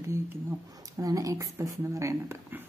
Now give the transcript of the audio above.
ഉപയോഗിക്കുന്നു. അതാണ് എക്സ്ബസ് എന്ന് പറയുന്നത്.